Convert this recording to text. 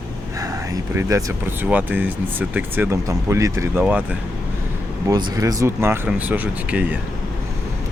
І прийдеться працювати з інсектицидом, там по літрі давати, бо згризуть нахрен все, що тільки є.